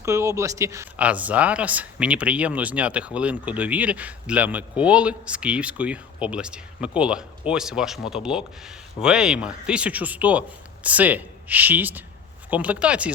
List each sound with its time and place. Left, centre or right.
0.0 s a man's voice: centre